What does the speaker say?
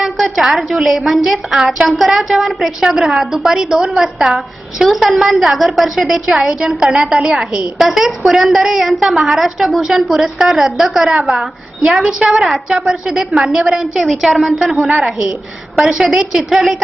दिनांक 4 जुलै म्हणजेच आज शंकरराव चव्हाण प्रेक्षागृहात दुपारी 2 वाजता शिवसन्मान जागर परिषदेचे आयोजन करण्यात आले आहे. तसेच पुरंदरे यांचा महाराष्ट्र भूषण पुरस्कार रद्द करावा या विषयावर आजच्या परिषदेत मान्यवरांचे विचारमंथन होणार आहे. परिषदेत चित्रलेखा.